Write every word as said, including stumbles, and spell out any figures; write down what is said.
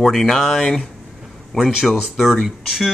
forty-nine, wind chill's thirty-two.